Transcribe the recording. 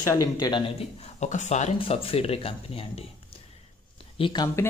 Limited అనేది ఒక foreign subsidiary company అండి. ఈ కంపెనీ.